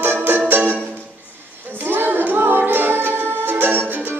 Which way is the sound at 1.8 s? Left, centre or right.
Right.